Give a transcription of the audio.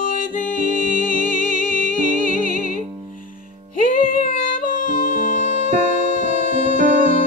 thee. Here am I.